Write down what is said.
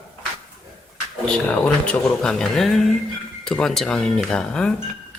자, 오른쪽으로 가면은 두 번째 방입니다.